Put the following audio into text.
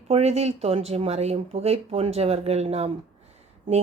பொழுதில் தோன்றி மறையும் புகை போன்றவர்கள் நாம்.